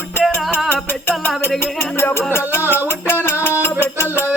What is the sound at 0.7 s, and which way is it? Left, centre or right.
Music, left.